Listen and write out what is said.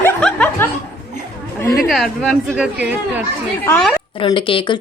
అందుకే అడ్వాన్స్ గా cake cut. రెండు కేకులు.